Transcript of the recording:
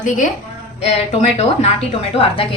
ಮೊದಲಿಗೆ ಟೊಮೆಟೊ, ನಾಟಿ ಟೊಮೆಟೊ ಅರ್ಧ.